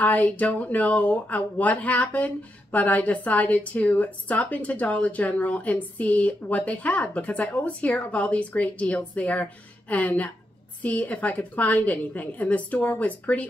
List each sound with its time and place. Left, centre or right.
0.0 s speech: left